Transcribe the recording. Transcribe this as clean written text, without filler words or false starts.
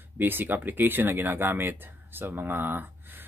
Basic application na ginagamit sa mga